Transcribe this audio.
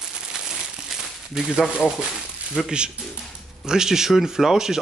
Wie gesagt, auch wirklich richtig schön flauschig.